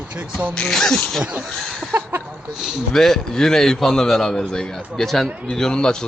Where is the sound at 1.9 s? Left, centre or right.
Right.